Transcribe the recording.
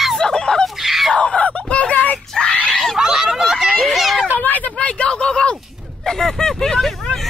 Okay. The license plate, go, go, go.